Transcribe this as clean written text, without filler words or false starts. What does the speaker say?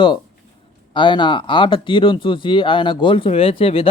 ఆయన ఆట తీరును చూసి, ఆయన గోల్స్ వేసే విధానం.